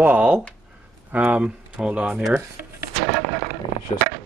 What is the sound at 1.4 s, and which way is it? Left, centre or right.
Speech, centre.